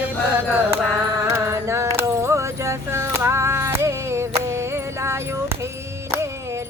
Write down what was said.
ભગવાન. રોજ સવારે વેલા ઉઠીને.